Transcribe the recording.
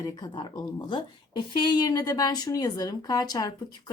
Kadar olmalı. F yerine de ben şunu yazarım. K çarpı Q.